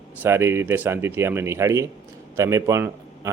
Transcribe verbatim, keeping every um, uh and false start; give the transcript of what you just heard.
સારી રીતે શાંતિથી અમને નિહાળીએ. તમે પણ.